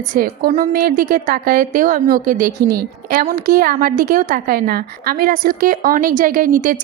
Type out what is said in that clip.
কোনো মেয়ের দিকে তাকাইতেও আমি ওকে দেখিনি, এমনকি আমার দিকেও তাকায় না। আমি রাসেলকে অনেক জায়গায় নিতে।